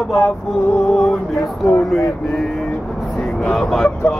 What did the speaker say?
Abafundi esikolweni singabantwana.